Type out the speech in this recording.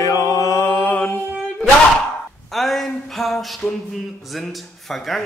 Leon! Ja! Ein paar Stunden sind vergangen.